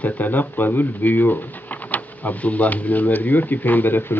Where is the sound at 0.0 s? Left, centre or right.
Left.